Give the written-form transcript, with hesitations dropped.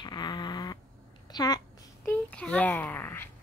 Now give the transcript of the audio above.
Cat. Cat. The cat. Yeah.